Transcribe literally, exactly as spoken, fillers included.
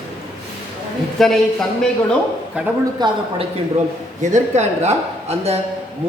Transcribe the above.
இத்தனை தன்மைகளும் கடவுளுக்காக படைக்கின்றோம். எதற்கென்றால் அந்த.